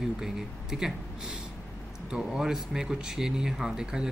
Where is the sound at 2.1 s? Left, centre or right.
Centre.